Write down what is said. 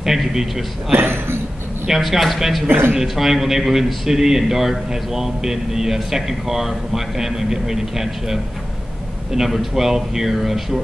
Thank you, Beatrice. Yeah, I'm Scott Spencer, resident of the Triangle neighborhood in the city, and DART has long been the second car for my family. I'm getting ready to catch the number 12 here.